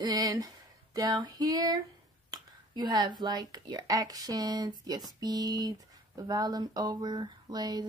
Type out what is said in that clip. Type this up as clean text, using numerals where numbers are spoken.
And then down here, you have like your actions, your speeds, the volume overlays.